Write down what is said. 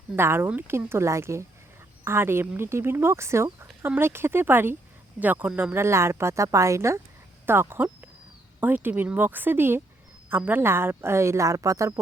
দারুণ কিন্তু লাগে। আর এমনি টিফিন বক্সেও আমরা খেতে পারি। যখন আমরা লার পাতা পাই না, তখন ওই টিফিন বক্সে দিয়ে আমরা লার পাতার।